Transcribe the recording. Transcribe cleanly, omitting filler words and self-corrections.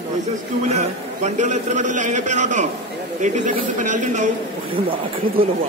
SS2-ല് വണ്ടികൾ എത്ര പെട്ടെന്ന് ലൈനപ്പ് ചെയ്യണം കേട്ടോ. 30 സെക്കൻഡ്സ് പെനാൽറ്റി ഉണ്ടാവും.